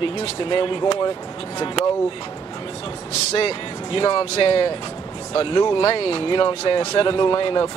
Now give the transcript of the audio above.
To Houston, man. We going to go set, you know what I'm saying, a new lane, you know what I'm saying, set a new lane up.